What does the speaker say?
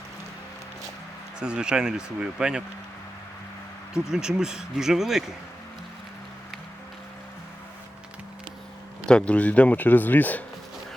Це звичайний лісовий опеньок. Тут він чомусь дуже великий. Так, друзі, йдемо через ліс.